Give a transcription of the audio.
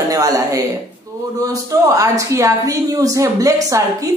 करने वाला है। तो दोस्तों आज की आखिरी न्यूज है ब्लैक शार्क की।